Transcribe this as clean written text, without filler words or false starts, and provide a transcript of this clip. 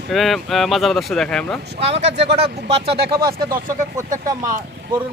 মাজার দর্শক দেখাই আমরা। আমার কাছে যে কটা বাচ্চা দেখাবো আজকে দর্শকের প্রত্যেকটা মা গরুর।